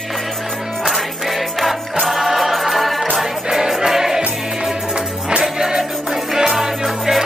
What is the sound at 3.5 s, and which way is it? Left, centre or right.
Music, centre.